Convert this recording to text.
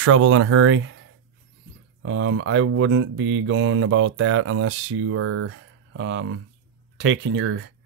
Trouble in a hurry. I wouldn't be going about that unless you are taking your